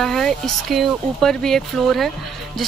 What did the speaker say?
है। इसके ऊपर भी एक फ्लोर है।